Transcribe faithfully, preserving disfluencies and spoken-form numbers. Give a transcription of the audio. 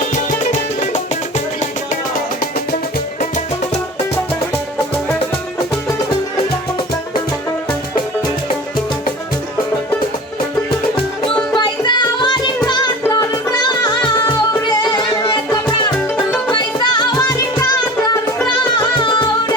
Dubai যাওয়ার কাতার যাও রে, তোমরা দুবাই যাওয়ার কাতার যাও।